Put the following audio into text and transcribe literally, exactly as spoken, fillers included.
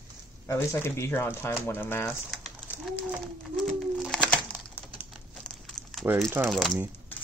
At least I can be here on time when I'm asked. Wait, are you talking about me?